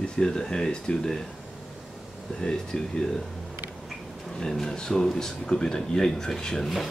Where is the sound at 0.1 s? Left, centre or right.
Centre.